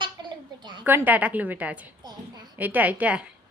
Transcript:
কোনটা টাকলু বেটা আছে? এটা এটা।